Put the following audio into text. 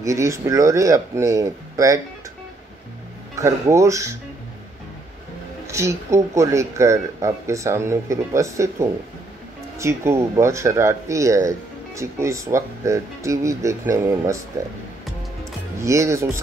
गिरीश बिलोरे अपने पेट खरगोश चीकू को लेकर आपके सामने फिर उपस्थित हूँ। चीकू बहुत शरारती है। चीकू इस वक्त टीवी देखने में मस्त है। ये।